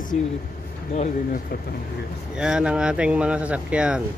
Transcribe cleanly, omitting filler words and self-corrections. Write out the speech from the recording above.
10 दिन में खत्म हो गया। Yan ang ating mga sasakyan.